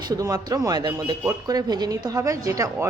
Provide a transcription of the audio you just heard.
শুধুমাত্র ময়দার মধ্যে কোট করে ভেজে নিতে হবে, যেটা।